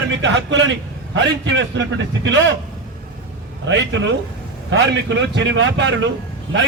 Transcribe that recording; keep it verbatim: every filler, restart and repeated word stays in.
కార్మిక హక్కులని హరించి వేస్తున్నటువంటి స్థితిలో రైతులు, కార్మికులు, చిరు వ్యాపారులు.